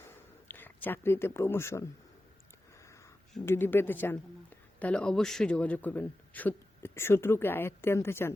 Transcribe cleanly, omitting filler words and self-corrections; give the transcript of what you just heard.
চাকরিতে প্রমোশন যদি পেতে চান তাহলে অবশ্যই যোগাযোগ করবেন। শত্রুকে আয়ত্তে আনতে চান।